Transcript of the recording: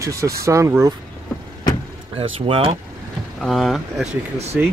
It's a sunroof as well, as you can see.